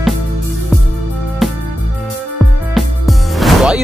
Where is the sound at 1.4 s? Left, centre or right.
Centre.